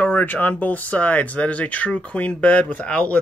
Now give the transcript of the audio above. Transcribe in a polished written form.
Storage on both sides. That is a true queen bed with outlets.